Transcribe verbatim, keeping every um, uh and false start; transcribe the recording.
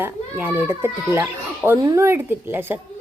ഞാൻ എടുത്തിട്ടില്ല, ഒന്നും എടുത്തിട്ടില്ല.